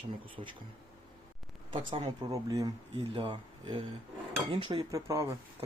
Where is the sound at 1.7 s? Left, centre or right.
Centre.